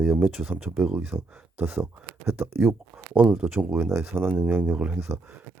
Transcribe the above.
연매출 3,100억 이상 달성했다. 6. 오늘도 전국에 나의 선한 영향력을 행사했다.